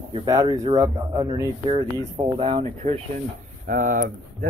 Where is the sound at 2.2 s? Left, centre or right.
Right.